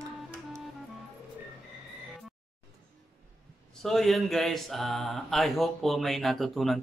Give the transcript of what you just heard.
So yan guys, I hope po may natutunan.